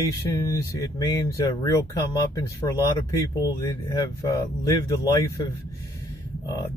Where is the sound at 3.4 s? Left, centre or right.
Centre.